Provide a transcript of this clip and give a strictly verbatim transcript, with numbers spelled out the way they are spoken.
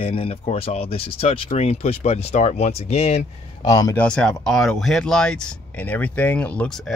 And then of course, all this is touchscreen, push button start once again. Um, it does have auto headlights and everything looks